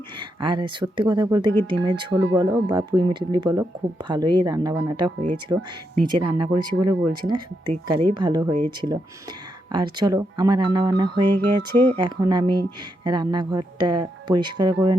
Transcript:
আর সত্যি কথা বলতে কি, ডিমের ঝোল বলো বা পুঁই মিটুলি বলো, খুব ভালোই রান্নাবান্নাটা হয়েছিল। নিজে রান্না করেছি বলে বলছি না, সত্যিকারেই ভালো হয়েছিল। আর চলো, আমার রান্নাবান্না হয়ে গেছে, এখন আমি রান্নাঘরটা পরিষ্কার করে।